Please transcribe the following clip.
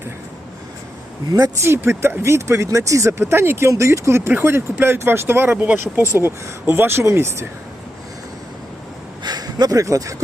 Відповідь на ті запитання, які вам дають, коли приходять, купляють ваш товар або вашу послугу у вашому місті. Наприклад,